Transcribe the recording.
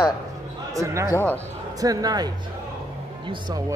Tonight. Josh. Tonight, you saw what.